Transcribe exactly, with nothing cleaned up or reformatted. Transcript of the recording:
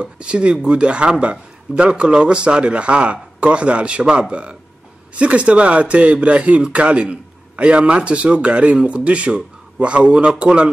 Sidii guud ahaanba dalka looga saari lahaa kooxda Al-Shabaab. Si kastaba ahaatee, Ibraahim Kalin ayaa maanta soo gaaray Muqdisho, waxa uuna kulan.